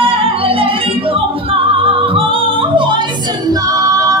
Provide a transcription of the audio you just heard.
Lei rinawmna, aw huaisenna.